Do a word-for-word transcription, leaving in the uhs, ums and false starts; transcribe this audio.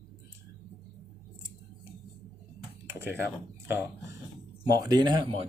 โอเคครับ ก็ เหมาะดีนะฮะเหมาะ